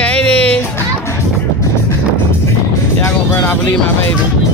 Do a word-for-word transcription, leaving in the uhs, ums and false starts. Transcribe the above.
Katie. Y'all gonna run off and leave my baby.